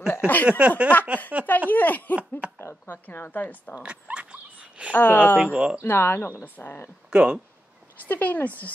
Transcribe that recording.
Don't you think? Oh, fucking hell, don't start. I think what? No, I'm not going to say it. Go on. Davina's just.